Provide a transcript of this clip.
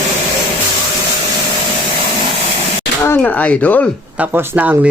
Mga idol, tapos na ang